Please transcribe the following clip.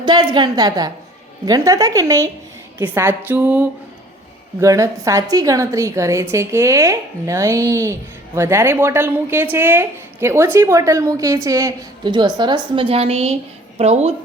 બધા જ ગણતા હતા. ગણતા હતા કે નહીં? કે સાચી ગણતરી કરે છે કે નહીં, વધારે બોટલ મૂકે છે કે ઓછી બોટલ મૂકે છે? તો જો, સરસ મજાની પ્રવૃત્તિ.